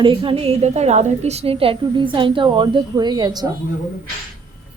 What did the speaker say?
আর এখানে এই দাদা রাধাকৃষ্ণের ট্যাটু ডিজাইনটা অর্ধেক হয়ে গেছে।